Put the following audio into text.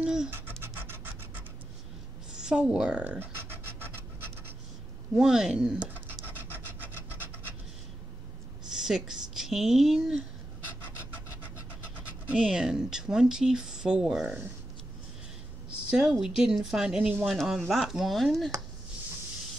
4, 1, 16, and 24. So we didn't find anyone on that one.